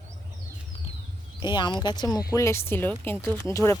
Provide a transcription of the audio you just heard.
এই আম গাছে মুকুল এসেছিল, কিন্তু ঝরে।